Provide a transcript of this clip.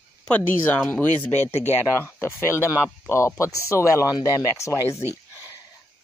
Put these raised bed together to fill them up or put soil on them, XYZ.